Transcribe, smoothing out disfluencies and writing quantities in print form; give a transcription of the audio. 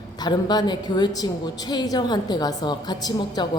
다른 반의 교회 친구 최희정한테 가서 같이 먹자고.